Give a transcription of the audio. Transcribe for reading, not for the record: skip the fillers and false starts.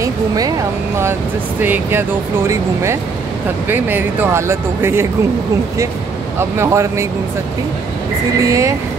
नहीं घूमे हम, जस्ट एक या दो फ्लोर ही घूमे, थक गई, मेरी तो हालत हो गई है घूम घूम के, अब मैं और नहीं घूम सकती, इसीलिए।